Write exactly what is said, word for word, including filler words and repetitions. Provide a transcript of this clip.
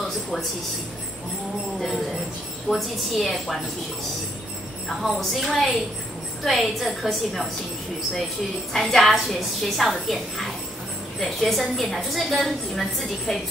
我是国企系的，哦，对对对，国际企业管理学系。然后我是因为对这个科系没有兴趣，所以去参加学学校的电台，对，学生电台，就是跟你们自己可以。